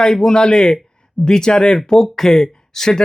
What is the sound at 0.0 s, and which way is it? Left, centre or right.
Speech, centre.